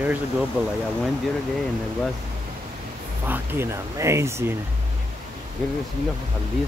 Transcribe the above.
Years ago, but like I went the other day and it was fucking amazing. Get to see Jalisco.